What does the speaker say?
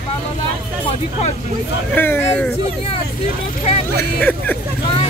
Balọ́lá Kọ̀díkọ̀dí. Engineer Tinúkẹ́mi.